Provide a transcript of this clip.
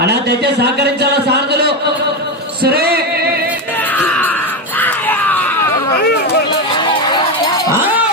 అలా దయచేసి సహకరించాల సారథులు. సరే.